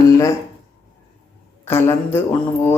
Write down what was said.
நல்லா கலந்து ஒன்று.